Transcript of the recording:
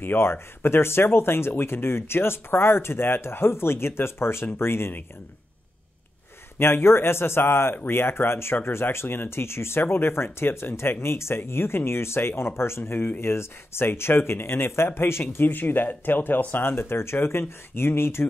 But there are several things that we can do just prior to that to hopefully get this person breathing again. Now, your SSI Reactite instructor is actually going to teach you several different tips and techniques that you can use, say, on a person who is, say, choking. And if that patient gives you that telltale sign that they're choking, you need to